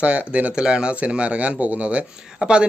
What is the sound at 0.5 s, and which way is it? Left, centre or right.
Speech, centre.